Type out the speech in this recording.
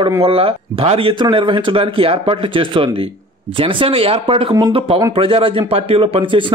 వల్ల భారీ ఎత్తున నిర్వహించడానికి ఏర్పాట్లు చేస్తోంది. జనసేన ఏర్పాటుకు ముందు పవన్ ప్రజారాజ్యం పార్టీలో పనిచేసిన.